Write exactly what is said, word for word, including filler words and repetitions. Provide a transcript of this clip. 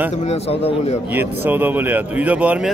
Yetti million savdo bo'lyapti. Yetti savdo bo'lyapti. Uyda bormi?